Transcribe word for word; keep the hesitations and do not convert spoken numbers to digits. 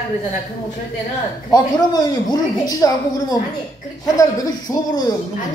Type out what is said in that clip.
그러잖아. 그러면 그럴 때는 그렇게, 아, 그러면 이 물을 묻히지 않고 그러면 아니, 그렇게 한 달에 몇 억씩 줘버려요. 그러면.